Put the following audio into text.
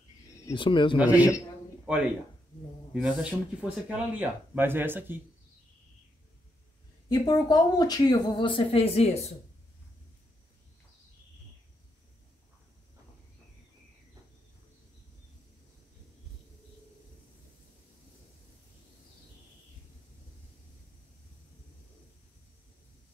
E Isso mesmo, né? nós achamos... Olha aí, ó. E nós achamos que fosse aquela ali, ó. Mas é essa aqui. E por qual motivo você fez isso?